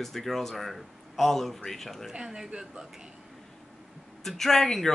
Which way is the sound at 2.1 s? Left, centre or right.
Centre.